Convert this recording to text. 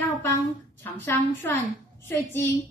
要帮厂商算税金。